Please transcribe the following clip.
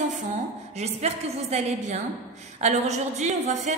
Enfants, j'espère que vous allez bien. Alors aujourd'hui, on va faire